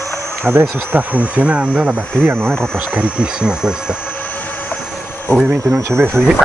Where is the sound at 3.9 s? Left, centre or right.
Left.